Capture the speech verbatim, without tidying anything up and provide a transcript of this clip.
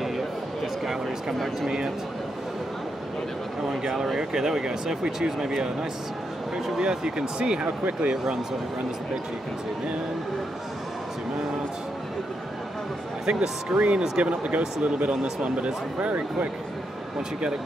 If this gallery's come back to me yet. Come on, gallery. Okay, there we go. So if we choose maybe a nice picture of the Earth, you can see how quickly it runs when it renders the picture. You can zoom in, zoom out. I think the screen has given up the ghost a little bit on this one, but it's very quick once you get it.